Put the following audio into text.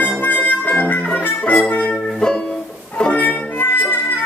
(no speech)